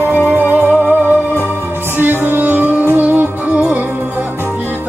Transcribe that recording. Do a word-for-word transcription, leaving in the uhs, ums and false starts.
雫が。